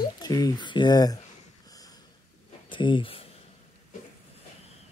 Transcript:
Teeth, yeah. Teeth.